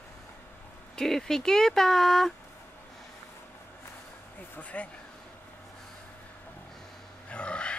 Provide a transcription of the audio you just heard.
Goofy Goober. Hey, Goofy.